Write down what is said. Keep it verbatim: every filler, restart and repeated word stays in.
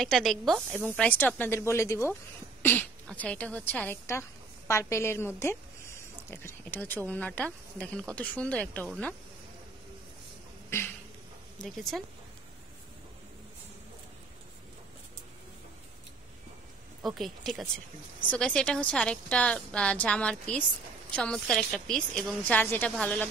একটা দেখব এবং প্রাইসটা আপনাদের বলে দিব। আচ্ছা, এটা হচ্ছে আরেকটা পার্পেলের মধ্যে, দেখেন এটা হচ্ছে ওড়নাটা, দেখেন কত সুন্দর একটা ওড়না, দেখেছেন? ওকে, ঠিক আছে। সো গাইস, এটা হচ্ছে আরেকটা জামার পিস, চমৎকার একটা পিস, এবং যার যেটা ভালো লাগবে।